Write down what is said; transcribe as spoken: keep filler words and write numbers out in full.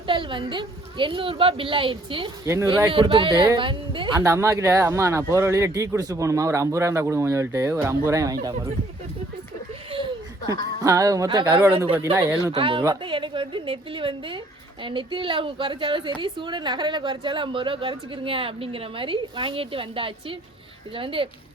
Total வந்து எண்ணூறுபா bill ஆயிடுச்சு. எண்ணூறுரூவாய் கொடுத்துட்டு வந்து அந்த அம்மா கிட்ட, அம்மா நான் போகிற வழியில டீ குடிச்சிட்டு போகணுமா, ஒரு ஐம்பது ரூபா இருந்தால் கொடுங்க சொல்லிட்டு ஒரு ஐம்பது ரூபாய் வாங்கிட்டா மறுபடியும். ஆக மொத்தம் கருவாடு வந்து பார்த்தீங்கன்னா எழுநூற்றம்பது ரூபா. மொத்தம் எனக்கு வந்து நெத்திலி வந்து அஹ், நெத்திலியில அவங்க குறைச்சாலும் சரி, சூட நகரையில குறைச்சாலும் ஐம்பது ரூபா குறைச்சிக்கிறங்க அப்படிங்கிற மாதிரி வாங்கிட்டு வந்தாச்சு. இதுல வந்து.